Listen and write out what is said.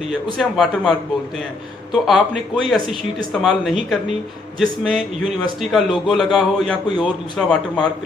है, उसे हम वाटरमार्क बोलते हैं। तो आपने कोई ऐसी शीट इस्तेमाल नहीं करनी जिसमें यूनिवर्सिटी का लोगो लगा हो या कोई और दूसरा वाटरमार्क।